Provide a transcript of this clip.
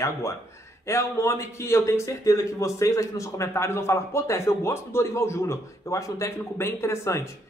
Agora. É um nome que eu tenho certeza que vocês aqui nos comentários vão falar: pô, Tef, eu gosto do Dorival Júnior, eu acho um técnico bem interessante.